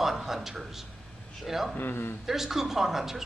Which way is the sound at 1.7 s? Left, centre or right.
Left.